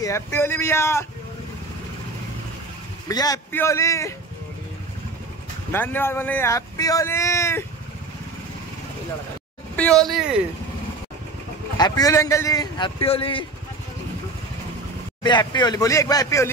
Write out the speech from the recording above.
Happy Holi भैया, भैया happy Holi, धन्यवाद बोले। Happy Holi, happy Holi, happy Holi uncle ji, happy Holi, happy Holi बोलिए एक बार, हैप्पी होली।